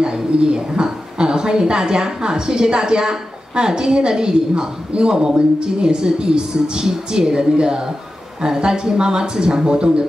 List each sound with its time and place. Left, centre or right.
0.0 s a woman's voice: right